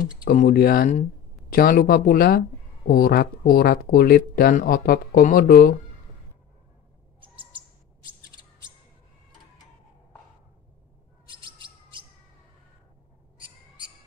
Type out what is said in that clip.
Kemudian jangan lupa pula urat-urat kulit dan otot komodo.